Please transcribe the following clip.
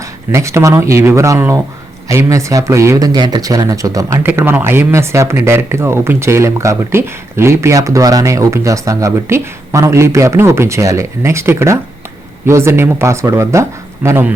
Next మనం ఈ వివరాలను ఐఎంఎస్ యాప్లో ఏ విధంగా ఎంటర్ చేయాలనే చూద్దాం. అంటే ఇక్కడ మనం ఐఎంఎస్ యాప్ని డైరెక్ట్గా ఓపెన్ చేయలేము కాబట్టి లీప్ యాప్ ద్వారానే ఓపెన్ చేస్తాం కాబట్టి మనం లీప్ యాప్ని ఓపెన్ చేయాలి. నెక్స్ట్ ఇక్కడ user name password వద్ద మనం